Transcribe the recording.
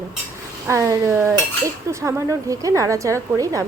আর একটু সামান্য ঢেকে নাড়াচাড়া করেই নামিয়ে।